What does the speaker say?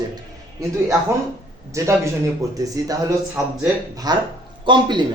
কিন্তু এখন যেটা বিষয় নিয়ে পড়তেছি তা হলো subject verb complement.